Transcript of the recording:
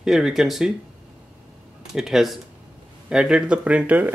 Here we can see it has added the printer.